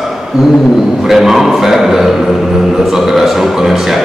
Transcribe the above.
Ou vraiment faire leurs opérations commerciales.